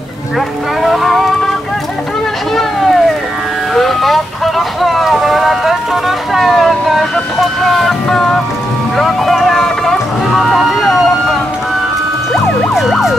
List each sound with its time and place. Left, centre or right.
0.8 s music: centre
2.5 s a sound: centre
3.7 s speech: centre
8.9 s music: centre
12.3 s emergency vehicle: centre